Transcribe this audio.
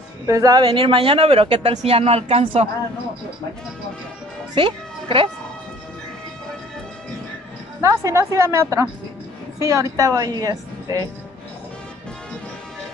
Pensaba venir mañana, pero qué tal si ya no alcanzo. Ah, no, mañana todavía. ¿Sí? ¿Crees? No, si no, sí dame otro. Sí, ahorita voy.